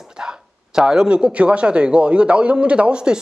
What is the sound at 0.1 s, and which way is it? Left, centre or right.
A man's voice, centre.